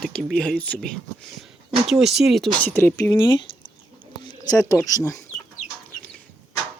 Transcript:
Такі бігають собі. Ну, ті ось сірі, то всі три півні. Це точно.